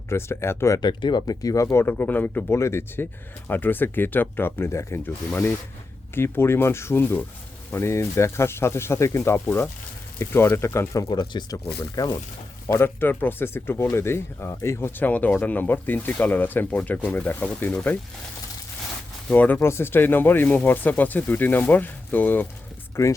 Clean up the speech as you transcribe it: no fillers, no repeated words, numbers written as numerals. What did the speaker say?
ড্রেসটা এত অ্যাট্রাকটিভ, আপনি কীভাবে অর্ডার করবেন আমি একটু বলে দিচ্ছি। আর ড্রেসের গেট আপটা আপনি দেখেন যদি, মানে কি পরিমাণ সুন্দর, মানে দেখার সাথে সাথে কিন্তু আপুরা একটু অর্ডারটা কনফার্ম করার চেষ্টা করবেন, কেমন? অর্ডারটার প্রসেস একটু বলে দিই। এই হচ্ছে আমাদের অর্ডার নাম্বার, তিনটি কালার আছে, আমি পর্যায়ক্রমে দেখাবো তিনোটাই। তো অর্ডার প্রসেসটা এই নাম্বার, ইমো হোয়াটসঅ্যাপ আছে দুটি নাম্বার, তো স্ক্রিন।